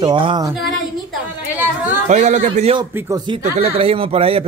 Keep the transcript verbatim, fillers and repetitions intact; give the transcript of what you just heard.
Ajá. ¿Dónde va la Dinita? El arroz. Oiga lo que pidió, picosito, ¿qué le trajimos para ella?